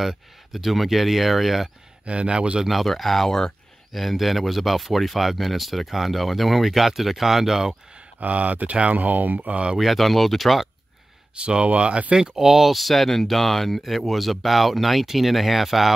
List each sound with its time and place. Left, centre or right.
0.5 s speech: centre
2.0 s speech: right
2.6 s speech: centre
2.9 s speech: centre
3.3 s speech: centre
3.9 s speech: centre
8.2 s speech: right
9.5 s speech: right
9.8 s speech: centre
11.3 s speech: right
12.2 s speech: centre
12.7 s speech: centre